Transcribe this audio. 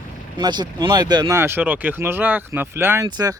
Значить, вона йде на широких ножах, на флянцях.